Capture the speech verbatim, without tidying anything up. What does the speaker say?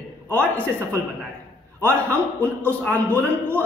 और इसे सफल बनाएं और हम उन उस आंदोलन को।